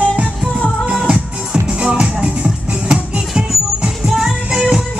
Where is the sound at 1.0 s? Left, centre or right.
Right.